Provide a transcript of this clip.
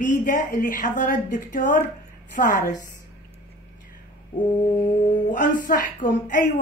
بيده اللي حضره الدكتور فارس. وأنصحكم أي.